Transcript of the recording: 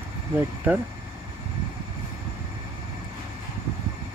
Vector.